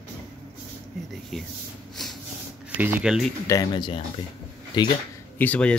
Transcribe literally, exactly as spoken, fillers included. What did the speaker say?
ये देखिए physically damage है यहाँ पे, ठीक है। इस वजह।